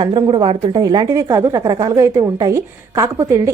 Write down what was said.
అందరం కూడా వాడుతుంటాం. ఇలాంటివే కాదు, రకరకాలుగా అయితే ఉంటాయి. కాకపోతే ఏంటంటే